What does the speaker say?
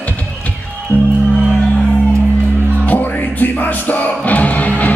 Horí ti maštal.